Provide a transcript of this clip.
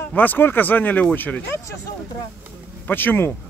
Во сколько заняли очередь? 5 часов утра. Почему?